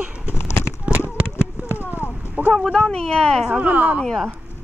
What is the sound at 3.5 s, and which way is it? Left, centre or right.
Speech, right.